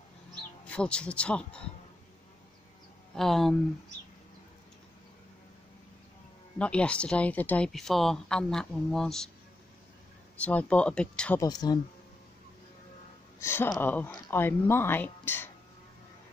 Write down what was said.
Full to the top. Not yesterday, the day before, and that one was. So I bought a big tub of them. So I might